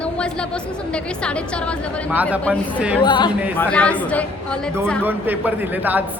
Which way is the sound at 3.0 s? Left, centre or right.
Centre.